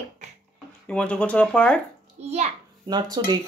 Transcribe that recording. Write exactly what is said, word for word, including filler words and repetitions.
You want to go to the park? Yeah. Not today.